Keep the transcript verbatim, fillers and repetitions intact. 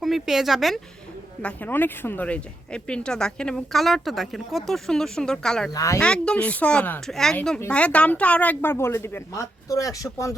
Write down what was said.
পেয়ে যাবেন। দেখেন অনেক সুন্দর, এই যে এই প্রিন্টটা দেখেন এবং কালারটা দেখেন কত সুন্দর সুন্দর কালার, একদম সফট একদম। ভাইয়া দামটা আরো একবার বলে দিবেন। মাত্র একশো পঞ্চাশ।